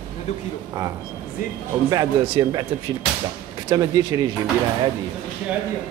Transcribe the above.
2 كيلو. زيد. ومن بعد سير، من بعد تمشي للكفته. الكفتة ما ديرش ريجيم، ديرها عادية. عادية.